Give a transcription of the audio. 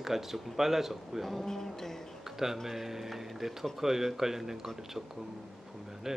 까지 조금 빨라졌고요. 네. 그 다음에 네트워크 관련된 거를 조금 보면은.